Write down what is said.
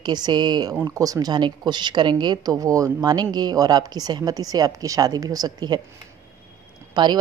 से उनको समझाने की कोशिश करेंगे तो वो मानेंगे और आपकी सहमति से आपकी शादी भी हो सकती है। पारिवारिक।